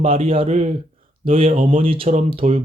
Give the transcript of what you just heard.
마리아를 너의 어머니처럼.